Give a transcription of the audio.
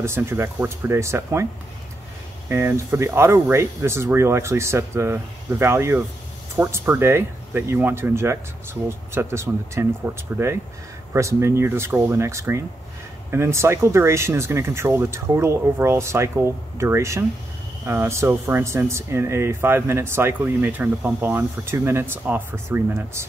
Just enter that quarts per day set point. And for the auto rate, this is where you'll actually set the value of quarts per day that you want to inject. So we'll set this one to 10 quarts per day. Press menu to scroll to the next screen. And then cycle duration is going to control the total overall cycle duration. So for instance, in a 5-minute cycle, you may turn the pump on for 2 minutes, off for 3 minutes.